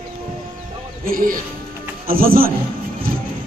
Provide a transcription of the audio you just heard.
Alfaz ভাই।